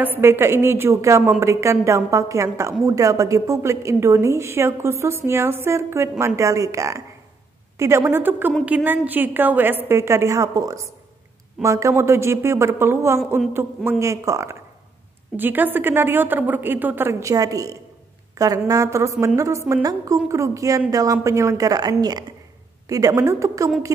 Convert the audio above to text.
WSBK ini juga memberikan dampak yang tak mudah bagi publik Indonesia, khususnya sirkuit Mandalika. Tidak menutup kemungkinan jika WSBK dihapus, maka MotoGP berpeluang untuk mengekor. Jika skenario terburuk itu terjadi, karena terus-menerus menanggung kerugian dalam penyelenggaraannya, tidak menutup kemungkinan.